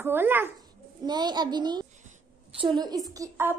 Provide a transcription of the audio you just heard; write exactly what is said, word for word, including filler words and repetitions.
खोलना? नहीं, अभी नहीं। चलो इसकी अब।